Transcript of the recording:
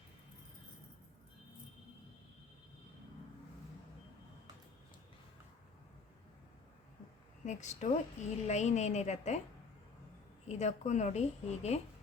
Next ಈ line ಏನಿರುತ್ತೆ ಇದಕ್ಕೂ ನೋಡಿ ಹೀಗೆ.